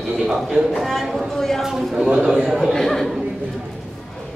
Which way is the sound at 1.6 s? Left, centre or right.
Centre.